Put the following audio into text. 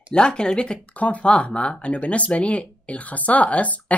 لكن أبيك تكون فاهمه انه بالنسبة لي الخصائص.